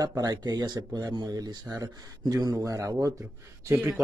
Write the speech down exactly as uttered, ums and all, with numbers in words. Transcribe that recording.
Para que ella se pueda movilizar de un lugar a otro. Siempre y